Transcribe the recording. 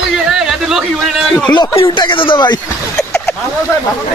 Lockie উঠে গেছে তো ভাই।